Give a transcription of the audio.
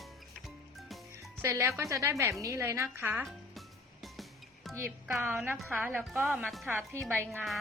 เสร็จแล้วก็จะได้แบบนี้เลยนะคะ หยิบกาวนะคะ แล้วก็มาทาที่ใบงา